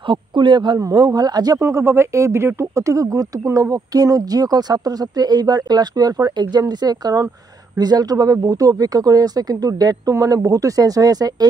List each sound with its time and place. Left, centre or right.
0.1 s speech: right
0.7 s speech: right
1.6 s speech: right